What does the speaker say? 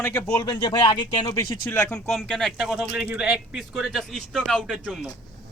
অনেকে বলবেন যে ভাই আগে কেন বেশি ছিল এখন কম কেন? একটা কথা বলে রেখে, এক পিস করে জাস্ট স্টক আউটের জন্য।